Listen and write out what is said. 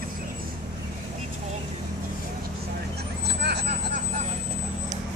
He told you. Sorry.